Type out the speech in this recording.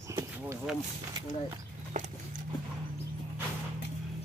โอ้ย โฮม ได้